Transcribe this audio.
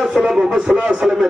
রাসূলুল্লাহ মুহাম্মদ সাল্লাল্লাহু আলাইহি ওয়াসাল্লামের।